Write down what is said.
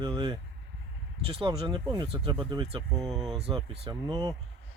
Числа вже не пам'ятаю, це треба дивитися по записям. Но.